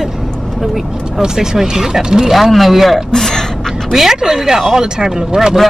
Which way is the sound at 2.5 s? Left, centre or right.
Centre.